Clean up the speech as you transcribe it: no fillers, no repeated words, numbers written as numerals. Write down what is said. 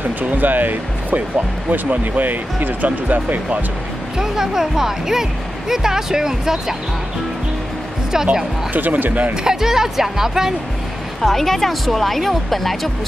很着重在绘画，为什么你会一直专注在绘画这个领域？专注在绘画，因为大家学语文不是要讲吗？不是就要讲吗？就这么简单。对，就是要讲啊，不然，好啦，应该这样说啦，因为我本来就不。